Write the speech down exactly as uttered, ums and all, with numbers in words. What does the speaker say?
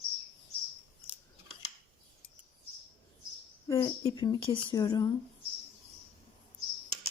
Ve ipimi kesiyorum.